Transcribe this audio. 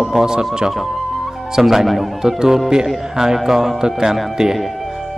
ឧបោសថចុះ។ សម្ដេចនោះទទួលពាក្យហើយក៏ទៅកាន់ផ្ទះ។